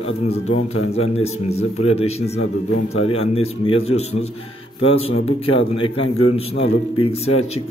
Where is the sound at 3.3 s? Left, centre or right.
Left.